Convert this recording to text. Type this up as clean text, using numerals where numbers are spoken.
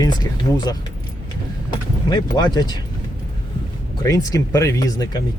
Українських вузах. Вони платять українським перевізникам,